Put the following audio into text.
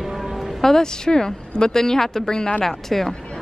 Oh, that's true. But then you have to bring that out too.